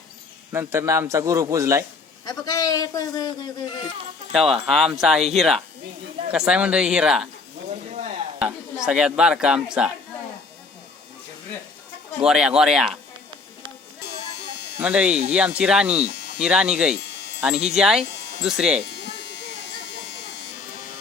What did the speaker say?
नंतर ना आमचा गुरु पूजलाय. ठेवा, हा आमचा आहे हिरा. कसा आहे मंडळी हिरा? सगळ्यात बारका आमचा गोऱ्या गोऱ्या. मंडळी, ही आमची राणी, ही राणी गाई आणि ही जी आहे दुसरी आहे.